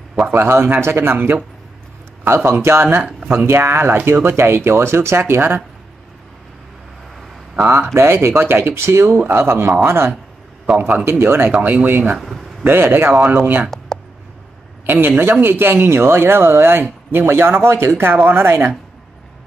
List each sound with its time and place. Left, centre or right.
0.3 s speech: right
3.0 s speech: right
3.3 s speech: right
7.7 s speech: right
10.7 s speech: centre
11.1 s speech: right
11.4 s speech: right
12.2 s speech: centre
12.6 s speech: right
13.7 s a sound: centre
14.9 s speech: right